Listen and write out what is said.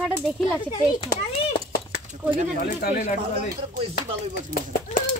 দেখিল আছে টেস্ট। তালে তালে লাড্ডু তালে। কইছি ভালোই বলছি।